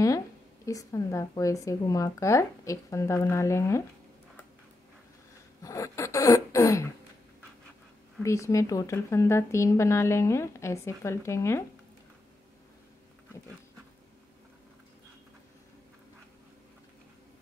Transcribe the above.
इस फंदा को ऐसे घुमाकर एक फंदा बना लेंगे। बीच में टोटल फंदा 3 बना लेंगे, ऐसे पलटेंगे। ये देखिए।